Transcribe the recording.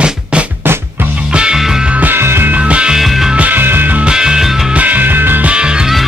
(no speech)